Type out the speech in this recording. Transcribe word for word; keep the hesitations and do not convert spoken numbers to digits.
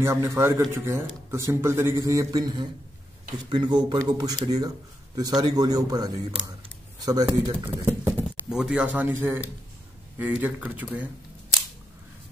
आपने फायर कर चुके हैं तो सिंपल तरीके से ये पिन है, इस पिन को ऊपर को पुश करिएगा तो सारी गोलियां ऊपर आ जाएगी बाहर, सब ऐसे इजेक्ट हो जाएगी। बहुत ही आसानी से ये इजेक्ट कर चुके हैं।